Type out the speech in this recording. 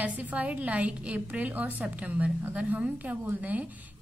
Specified like April और सितंबर। अगर हम क्या बोलते हैं?